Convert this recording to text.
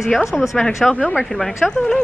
Jas, omdat ze hem eigenlijk zelf wil, maar ik vind hem eigenlijk zelf heel leuk.